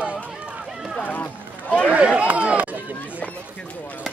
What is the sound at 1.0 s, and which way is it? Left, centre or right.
Run, left.